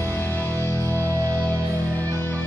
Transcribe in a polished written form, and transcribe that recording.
(no speech)